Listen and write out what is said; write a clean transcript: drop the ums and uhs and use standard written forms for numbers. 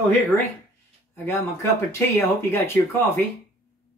Hickory. I got my cup of tea. I hope you got your coffee.